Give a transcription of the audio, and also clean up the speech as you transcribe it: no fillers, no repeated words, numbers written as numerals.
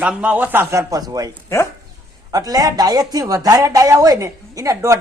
ગામમાં ઓછા સરપંચ હોય. હે? એટલે ડાયે થી વધારે ડાયા હોય ને એને 1.5.